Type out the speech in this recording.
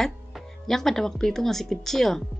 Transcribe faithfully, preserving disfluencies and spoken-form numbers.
Yang pada waktu itu masih kecil.